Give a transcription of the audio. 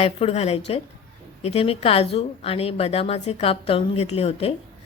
Dry fruit घालायचे. इथे मी काजू आणि बदामाचे काप तळून घेतले होते.